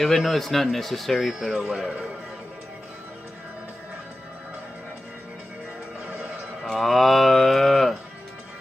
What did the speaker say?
Even though it's not necessary, pero whatever. Ah.